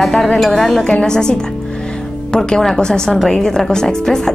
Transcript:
Tratar de lograr lo que él necesita. Porque una cosa es sonreír y otra cosa es expresar.